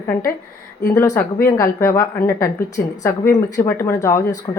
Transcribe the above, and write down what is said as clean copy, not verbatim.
అంటే ఇందులో సగ్గుబియ్యం కలిపావా అన్నట్టు అనిపించింది. సగ్గుబియ్యం మిక్సీ పట్టి మనం జావ చేసుకుంటాం.